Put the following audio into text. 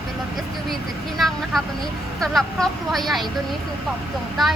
เป็นรถ SUV 7 ที่นั่งนะคะ ตัวนี้สำหรับครอบครัวใหญ่ตัวนี้คือตอบโจทย์ได้